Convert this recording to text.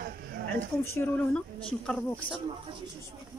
عندكم شي rouleau هنا باش نقربوا أكثر.